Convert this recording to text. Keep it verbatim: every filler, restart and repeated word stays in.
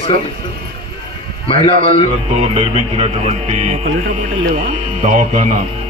మహిళా మనులు తో నిర్మించినటువంటి ఒక లీటర్ బాటిల్ లేవా? దవాఖానా.